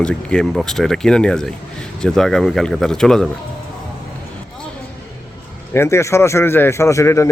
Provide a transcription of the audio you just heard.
যে গেম বক্সটা এটা কিনে নেওয়া যায়, যেহেতু আগামীকালকে তারা চলে যাবে। এখান থেকে সরাসরি যায়, সরাসরি এটা।